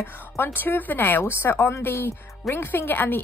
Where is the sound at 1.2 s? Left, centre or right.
Left.